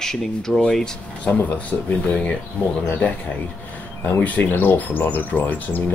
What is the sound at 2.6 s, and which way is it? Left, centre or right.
Speech, left.